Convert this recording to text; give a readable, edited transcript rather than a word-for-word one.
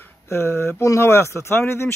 Bunun hava yastığı tamir edilmiş.